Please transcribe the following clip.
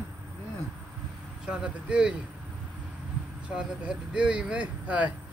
Yeah. Trying not to deal you. Trying not to have to deal you, man. All right.